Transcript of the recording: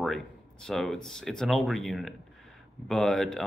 So it's an older unit, but